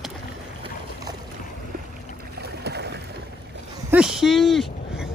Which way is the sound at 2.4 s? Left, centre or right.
Right.